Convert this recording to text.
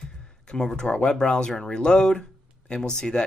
Come over to our web browser and reload, and we'll see that